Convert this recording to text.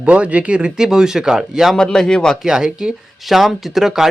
ब जे की रीती भविष्यकाळ यामधलं हे वाक्य आहे की श्याम चित्र.